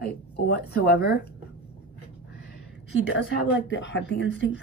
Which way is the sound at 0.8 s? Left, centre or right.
Left.